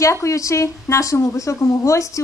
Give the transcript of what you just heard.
Дякуючи нашому високому гостю.